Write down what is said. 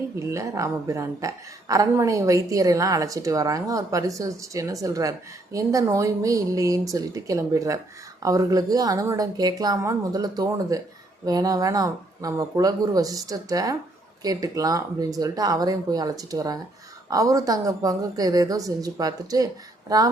இல்லை ராமபிரான்ட்ட. அரண்மனை வைத்தியரெல்லாம் அழைச்சிட்டு வராங்க. அவர் பரிசோதிச்சுட்டு என்ன சொல்கிறார், எந்த நோயுமே இல்லையேன்னு சொல்லிட்டு கிளம்பிடுறார். அவர்களுக்கு அனுமனிடம் கேட்கலாமான்னு முதல்ல தோணுது. வேணாம் வேணாம், நம்ம குலகுரு வசிஷ்டர்கிட்ட கேட்டுக்கலாம் அப்படின்னு சொல்லிட்டு அவரையும் போய் அழைச்சிட்டு வராங்க. அவரும் தங்க பங்குக்கு எதோ செஞ்சு பார்த்துட்டு.